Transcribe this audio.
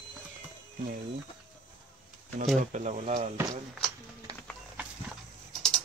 Medio. Que no tope la volada al suelo.